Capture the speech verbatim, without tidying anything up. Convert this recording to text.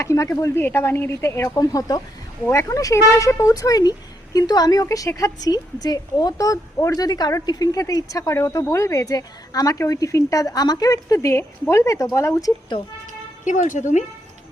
কাকিমাকে বলবি এটা বানিয়ে দিতে, এরকম হতো। ও এখনও সেই বয়সে পৌঁছয়নি, কিন্তু আমি ওকে শেখাচ্ছি যে ও তো ওর যদি কারোর টিফিন খেতে ইচ্ছা করে, ও তো বলবে যে আমাকে ওই টিফিনটা আমাকেও একটু দে, বলবে তো, বলা উচিত তো। কি বলছো তুমি?